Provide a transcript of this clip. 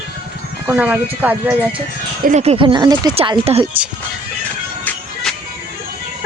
এখন আমার কিছু কাজ বাজ আছে। এ দেখো, এখানে আমাদের একটা চালতা হয়েছে।